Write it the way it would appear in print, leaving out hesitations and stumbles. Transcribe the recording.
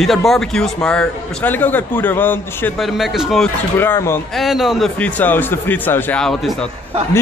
Niet uit barbecues, maar waarschijnlijk ook uit poeder, want die shit bij de Mac is gewoon super raar, man. En dan de frietsaus, ja, wat is dat?